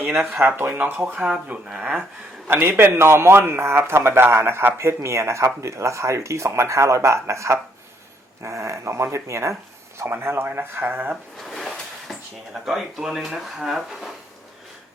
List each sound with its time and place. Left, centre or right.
0.0 s speech: right
1.5 s speech: centre
2.5 s a man's voice: right
11.3 s a sound: centre
12.6 s speech: centre